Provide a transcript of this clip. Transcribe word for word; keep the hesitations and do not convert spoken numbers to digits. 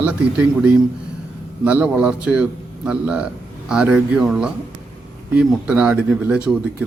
നല്ല തീറ്റയും കുടിയും നല്ല വളർച്ചയും നല്ല ആരോഗ്യമുള്ള ഈ മുട്ടനാടിന് വില ചോദിക്കുന്നത്.